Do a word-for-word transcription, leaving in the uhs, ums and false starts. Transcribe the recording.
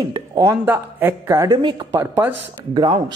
On the academic purpose grounds.